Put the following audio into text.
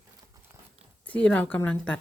ที่เรากำลังตัด